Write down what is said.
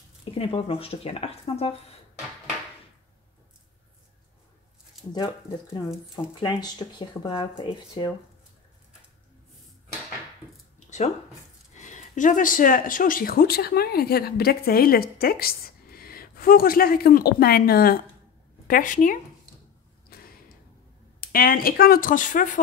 Ik knip ook nog een stukje aan de achterkant af. Zo, dat kunnen we voor een klein stukje gebruiken eventueel. Zo. Dus dat is, zo is die goed, zeg maar. Ik bedek de hele tekst. Vervolgens leg ik hem op mijn pers neer. En ik kan het transfer.